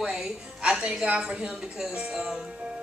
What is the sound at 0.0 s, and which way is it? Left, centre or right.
Music, right.